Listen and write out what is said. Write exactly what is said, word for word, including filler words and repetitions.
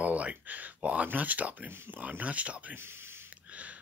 All like, well, I'm not stopping him. I'm not stopping him.